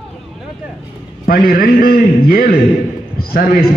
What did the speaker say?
12-7 service.